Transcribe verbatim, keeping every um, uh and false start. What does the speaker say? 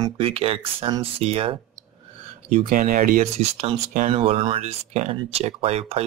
Quick actions here. You can add your system scan, vulnerability scan, check Wi-Fi.